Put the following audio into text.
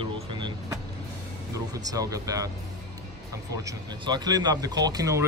The roof, and then the roof itself got bad, unfortunately. So I cleaned up the caulking already.